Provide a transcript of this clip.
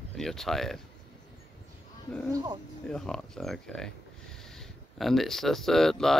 And you're tired? Hot. You're hot, okay. And it's the third largest.